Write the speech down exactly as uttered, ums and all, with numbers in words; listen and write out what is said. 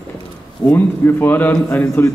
Und wir fordern einen